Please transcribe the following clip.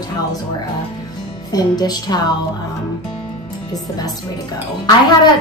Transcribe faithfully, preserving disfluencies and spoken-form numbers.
Towels or a thin dish towel um, is the best way to go. I had a